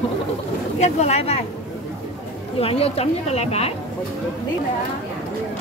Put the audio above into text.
一個禮拜。還要浸一個禮拜？呢。